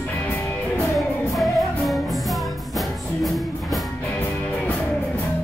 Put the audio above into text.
They wear no socks and shoes.